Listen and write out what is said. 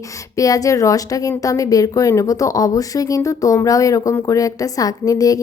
পেঁয়াজের রসটা কিন্তু আমি বের করে নেব। তো অবশ্যই কিন্তু তোমরাও এরকম করে একটা ছাঁকনি দিয়ে।